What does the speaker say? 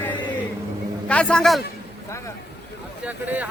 काय सांगाल? आमच्याकडे.